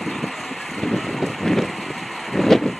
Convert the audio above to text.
(no speech)